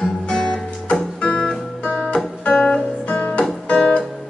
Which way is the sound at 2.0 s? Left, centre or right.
Left.